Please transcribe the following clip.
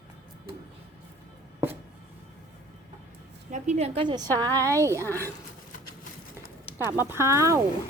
แล้วพี่เดือนก็จะใช้ กาบมะพร้าว